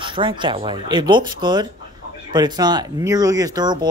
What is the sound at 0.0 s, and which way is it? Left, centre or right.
Speech, centre.